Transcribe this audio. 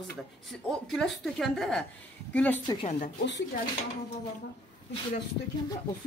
Siz o gülə su tökəndə, o su gəlir, bax, bax, bax, bax. Bu gülə su tökəndə o su.